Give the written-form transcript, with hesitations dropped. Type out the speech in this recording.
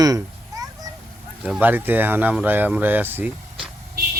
বাড়িতে এখন আমরা আছি।